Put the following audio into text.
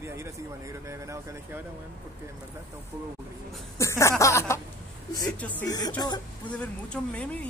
Ir, así que me alegro que haya ganado Kalehe ahora, weón, porque en verdad está un poco aburrido. De hecho, sí, de hecho pude ver muchos memes.